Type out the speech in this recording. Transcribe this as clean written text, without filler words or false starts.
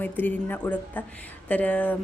मैत्रिणींना ओळखता. तर.